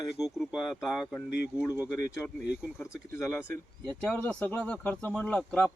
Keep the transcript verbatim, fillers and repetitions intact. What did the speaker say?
हे गोकृपा, ताक, अंडी, गूळ वगैरे याच्यावर एकूण खर्च किती झाला असेल? याच्यावर जर सगळा जर खर्च म्हणला, क्राप.